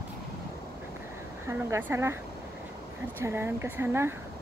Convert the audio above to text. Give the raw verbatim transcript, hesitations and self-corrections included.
Kalau nggak salah perjalanan ke sana.